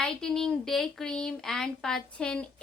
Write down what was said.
Brightening day cream and পাচ্ছেন।